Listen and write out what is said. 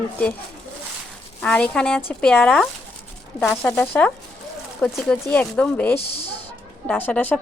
আর এখানে আছে পেয়ারা, ডাসা ডাসা কচি কচি, একদম বেশ ডাসা ডাসা।